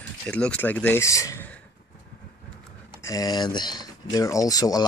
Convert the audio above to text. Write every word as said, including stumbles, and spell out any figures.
It looks like this, and they're also